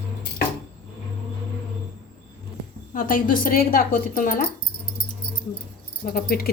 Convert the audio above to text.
आता एक दुसरे एक दाखवते तुम्हाला. बघा पीठ.